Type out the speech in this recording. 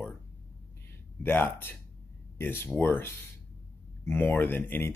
That is worth more than anything.